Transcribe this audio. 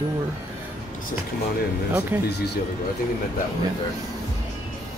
Door. It says come on in. Then it says, Okay. please use the other door. I think they meant that one right there.